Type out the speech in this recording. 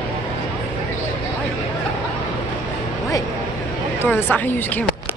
What? Dora, that's not how you use a camera.